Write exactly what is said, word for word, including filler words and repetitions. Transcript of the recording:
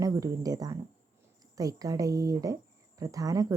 ഗുരുവിന്റേതാണ്. തൈക്കാടയ്യയുടെ പ്രധാന.